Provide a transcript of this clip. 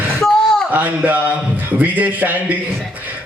And Vijay Shandy.